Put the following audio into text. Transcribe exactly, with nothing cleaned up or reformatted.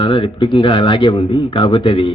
అది ఇప్పటికి ఇంకా అలాగే ఉంది. కాకపోతే అది.